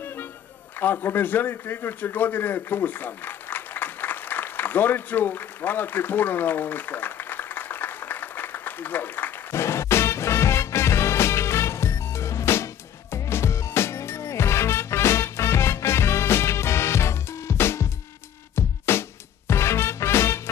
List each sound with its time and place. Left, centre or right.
0.0 s music: left
0.7 s a sound: left
9.6 s music: left